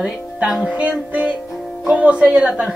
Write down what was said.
De tangente, ¿cómo se halla la tangente?